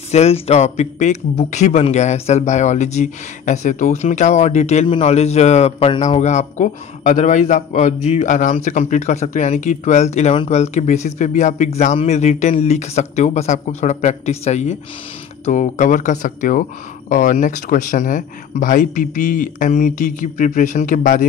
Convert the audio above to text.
Cell topic पे एक book ही बन गया है, सेल बायोलॉजी ऐसे, तो उसमें क्या और डिटेल में नॉलेज पढ़ना होगा आपको। अदरवाइज़ आप जी आराम से कंप्लीट कर सकते हो, यानी कि 12th 11th 12th के बेसिस पे भी आप एग्ज़ाम में रिटर्न लिख सकते हो, बस आपको थोड़ा प्रैक्टिस चाहिए तो कवर कर सकते हो। और नेक्स्ट क्वेश्चन है, भाई PPMET की प्रिपरेशन के बारे।